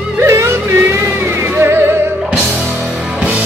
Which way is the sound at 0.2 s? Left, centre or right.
Right.